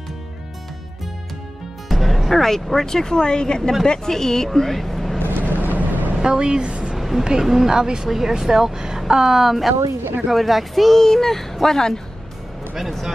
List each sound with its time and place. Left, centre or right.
1.9 s speech: centre
4.6 s vehicle: centre
5.6 s boat: right
6.2 s a woman's voice: centre
7.0 s a sound: centre
7.4 s a woman's voice: centre
12.7 s speech: centre